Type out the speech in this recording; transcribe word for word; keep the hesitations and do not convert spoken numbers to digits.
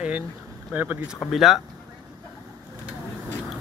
Meron pa dito sa kabila.